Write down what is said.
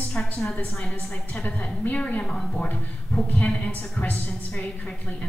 Instructional designers like Tabitha and Miriam on board who can answer questions very quickly.